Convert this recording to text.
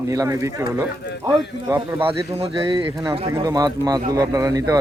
নিলামে বিক্রি হলো। তো আপনার বাজেট অনুযায়ী এখানে আসলে কিন্তু মাছগুলো আপনারা নিতে পারবেন।